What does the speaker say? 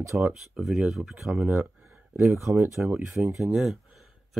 Types of videos will be coming out. Leave a comment, tell me what you think, and yeah.